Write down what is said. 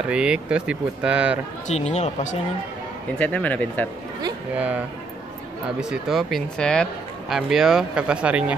Tarik terus diputar. Cininya lepas ya nih. Pinsetnya mana pinset? Ya. Habis itu pinset, ambil kertas saringnya.